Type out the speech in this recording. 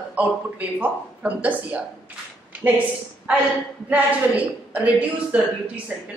output waveform from the CRO. Next, I'll gradually reduce the duty cycle.